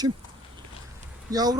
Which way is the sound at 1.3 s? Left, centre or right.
Centre.